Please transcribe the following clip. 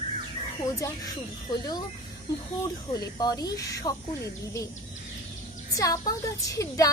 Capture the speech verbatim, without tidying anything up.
খোঁজা শুরু হলো ভোর হলে পরে সকলে মিলে। চাপা গাছের।